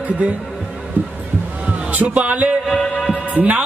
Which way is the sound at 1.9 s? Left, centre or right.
Right.